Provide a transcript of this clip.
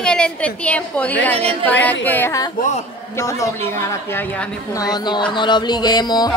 En el entretiempo, díganle, para que, ajá. Vos no lo obligan a la tía Yane, No, no, no lo obliguemos.